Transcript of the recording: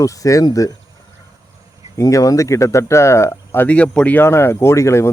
சேர்ந்து இங்கே வந்து கிட்டத்தட்ட அதிகப்படியான கோடிகளை.